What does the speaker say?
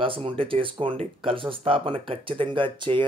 అవకాశం ఉంటే చేసుకోండి. కలశ స్థాపన ఖచ్చితంగా చేయాలి.